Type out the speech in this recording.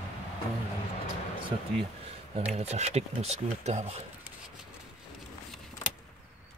So die, da wäre jetzt ein Stecknuss gut, aber.